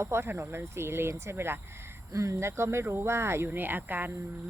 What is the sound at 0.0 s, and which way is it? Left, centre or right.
Speech, right.